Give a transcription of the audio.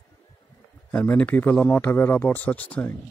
And many people are not aware about such thing.